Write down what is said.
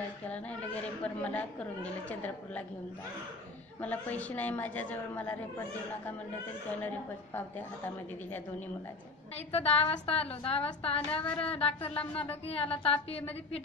केला नाही, लगे रेफर मला करून दिलं, चंद्रपूरला घेऊन जा. मला पैसे नाही माझ्याजवळ, मला रेफर देऊ नका म्हणलं तरी त्यानं रेफर पावत्या हातामध्ये दिल्या दोन्ही मुलाच्या. इथं 10 वाजता आलो. 10 वाजता आल्यावर डॉक्टरला म्हणालो की याला तापीमध्ये फिट.